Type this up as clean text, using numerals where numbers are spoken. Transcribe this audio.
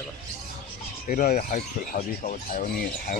إيه رأي حضرتك في الحديقة والحيوانات؟